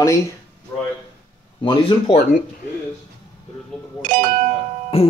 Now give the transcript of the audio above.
Money. Right. Money's important. It is. But there's a little bit more to it than that.